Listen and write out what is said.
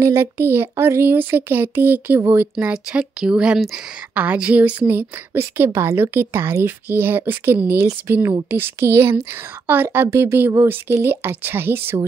लगती है और रियो से कहती है कि वो इतना अच्छा क्यों है। आज ही उसने उसके बालों की तारीफ़ की है, उसके नेल्स भी नोटिस किए हैं और अभी भी वो उसके लिए अच्छा ही सोच।